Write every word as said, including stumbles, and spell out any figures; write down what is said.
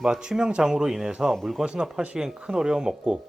맞춤형 장으로 인해서 물건 수납하시기엔 큰 어려움 없고.